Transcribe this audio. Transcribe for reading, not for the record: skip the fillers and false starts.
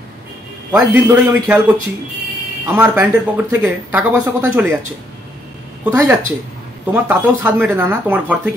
কয়েকদিন ধরেই আমি খেয়াল করছি আমার প্যান্টের পকেট থেকে টাকা পয়সা কোথায় চলে যাচ্ছে, কোথায় যাচ্ছে? তোমার তাতেও স্বাদ মেটে না, না তোমার ঘর থেকে।